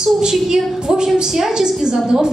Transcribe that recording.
Супчики, в общем, всячески задобрили.